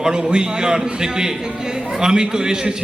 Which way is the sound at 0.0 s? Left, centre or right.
Right.